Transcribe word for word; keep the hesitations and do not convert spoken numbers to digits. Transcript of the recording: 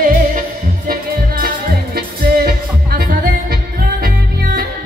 Se ha quedado en mi ser, hasta dentro de mi alma.